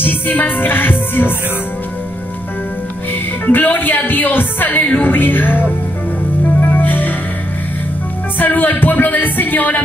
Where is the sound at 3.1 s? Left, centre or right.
Left.